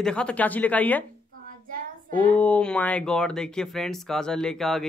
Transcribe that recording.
देखा तो क्या चीज लेकर आई है। ओ my God, देखिए फ्रेंड्स काजल लेकर आ गई।